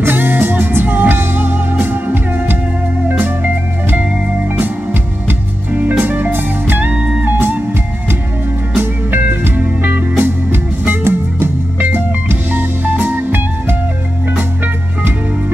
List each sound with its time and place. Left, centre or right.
0.0 s music: right
5.7 s music: right
8.7 s music: right